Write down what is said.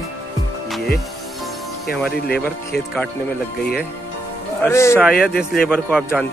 ये कि हमारी लेबर खेत काटने में लग गई है और शायद इस लेबर को आप जानते।